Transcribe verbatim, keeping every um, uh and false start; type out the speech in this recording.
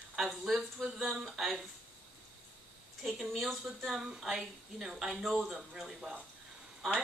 I've lived with them, I've taken meals with them, I, you know, I know them really well. I'm